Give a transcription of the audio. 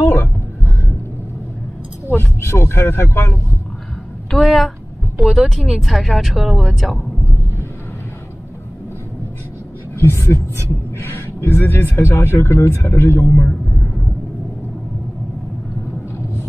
了。是我开的太快了吗？对呀，我都替你踩刹车了，我的脚。女司机踩刹车可能踩的是油门。